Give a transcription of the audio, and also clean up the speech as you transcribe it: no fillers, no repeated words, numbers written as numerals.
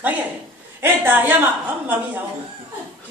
Ma chi è? E dai, ma mamma mia, oh.